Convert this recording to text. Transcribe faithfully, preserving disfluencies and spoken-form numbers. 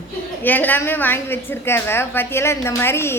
எல்லாமே வாங்கி வச்சிருக்காவ. பத்தியெல்லாம் இந்த மாதிரி.